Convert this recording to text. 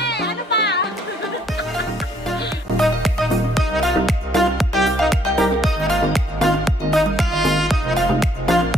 Ano pa?